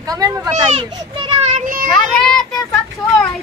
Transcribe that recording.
Comment में बताइए। मेरा हाथ ले। अरे ते सब छोड़।